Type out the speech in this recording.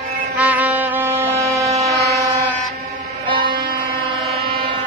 (no speech)